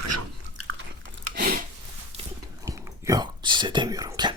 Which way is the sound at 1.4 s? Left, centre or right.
Right.